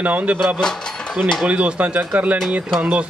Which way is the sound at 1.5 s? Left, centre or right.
Right.